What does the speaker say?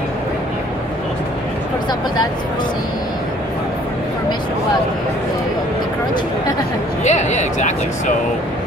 For example, that's for measure what? The crunchy? Yeah, exactly. So.